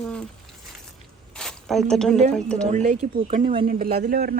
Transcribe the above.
പഴുത്തിട്ടുണ്ട്, പഴുത്തിട്ടുണ്ട്. മുകളിലേക്ക് പൂക്കണ്ണി വന്നിട്ടുണ്ടല്ലോ, അതിലൊരെണ്ണം.